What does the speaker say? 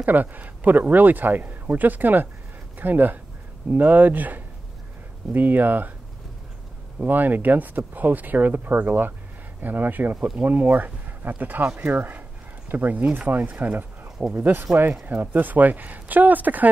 Not going to put it really tight. We're just going to kind of nudge the vine against the post here of the pergola, and I'm actually going to put one more at the top here to bring these vines kind of over this way and up this way, just to kind